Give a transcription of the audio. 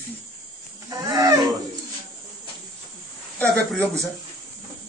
Elle a fait prison pour ça.